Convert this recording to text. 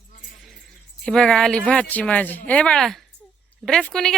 हे बघा, आली भाची माझी. ए बाळा, ड्रेस कोणी?